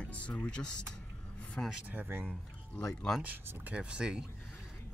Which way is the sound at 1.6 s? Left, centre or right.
Left.